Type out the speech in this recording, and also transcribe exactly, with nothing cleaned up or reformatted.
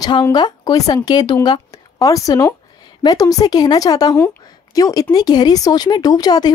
समझाऊंगा, कोई संकेत दूंगा। और सुनो, मैं तुमसे कहना चाहता हूँ, क्यों इतनी गहरी सोच में डूब जाते हो?